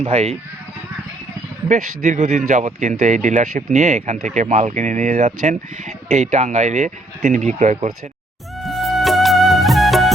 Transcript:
ভাই বেশ দীর্ঘদিন যাবৎ কিন্তু এই ডিলারশিপ নিয়ে এখান থেকে মাল কিনে নিয়ে যাচ্ছেন, এই টাঙ্গাইলে তিনি বিক্রয় করছেন।